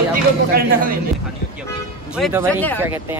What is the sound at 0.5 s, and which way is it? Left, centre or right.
Speech, right.